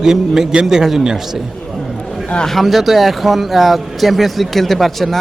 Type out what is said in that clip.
Game দেখার জন্য আসছে। হামজা তো এখন চ্যাম্পিয়ন্স লিগ খেলতে পারছে না।